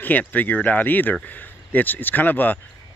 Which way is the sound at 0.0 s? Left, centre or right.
Left.